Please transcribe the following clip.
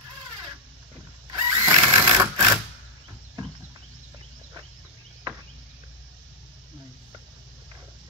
Nice.